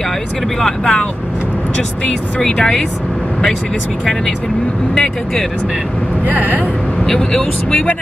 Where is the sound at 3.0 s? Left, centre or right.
Centre.